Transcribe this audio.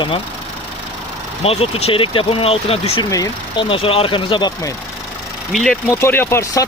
Zaman mazotu çeyrek deponun altına düşürmeyin. Ondan sonra arkanıza bakmayın. Millet motor yapar sat.